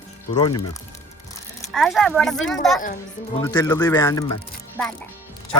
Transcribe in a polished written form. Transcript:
Brownie mi? Arkadaşlar bu arada bunun da Bu Nutellalı'yı beğendim ben. Ben de.